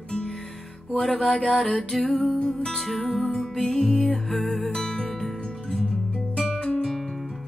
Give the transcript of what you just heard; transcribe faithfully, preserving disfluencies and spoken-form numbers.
What have I gotta do to be heard?